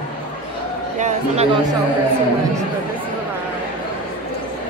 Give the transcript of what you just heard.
Yes, I'm not gonna show her too much, but this is a vibe.